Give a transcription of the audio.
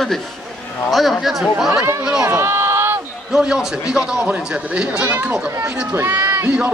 Arjan van Kinsel, maar daar komt nog een aanval. Jordi Jansen, die gaat de aanval inzetten. De heren zijn aan het knokken op 1 en 2. Wie gaat